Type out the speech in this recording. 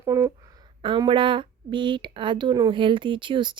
આપણું આમળા, bit, આદુનું healthy juice.